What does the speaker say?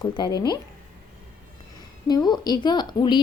ಇದ್ದೀನಿ. ನೀವು ಈಗ ಹುಳಿ.